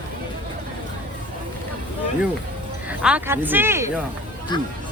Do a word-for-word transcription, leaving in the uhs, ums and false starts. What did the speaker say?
You. 아, 같이? Yeah. Two.